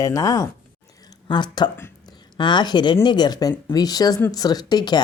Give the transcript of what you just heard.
അർത്ഥം: ആ ഹിരണ്യഗർഭൻ വിശ്വം സൃഷ്ടിക്കാൻ.